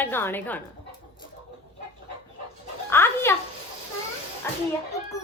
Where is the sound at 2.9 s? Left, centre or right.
Centre.